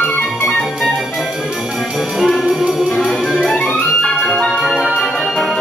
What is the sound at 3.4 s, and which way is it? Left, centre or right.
Music, centre.